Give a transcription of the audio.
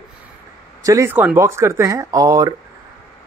चलिए इसको अनबॉक्स करते हैं और।